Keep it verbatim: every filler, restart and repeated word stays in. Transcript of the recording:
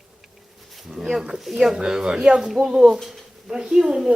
Як, як, як було. Бахилами.